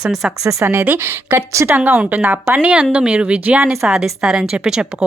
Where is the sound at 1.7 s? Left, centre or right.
Right.